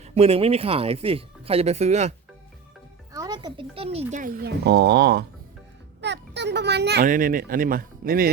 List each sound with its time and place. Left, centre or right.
0.0 s speech: right
3.1 s a child's voice: centre; by 8.3 s right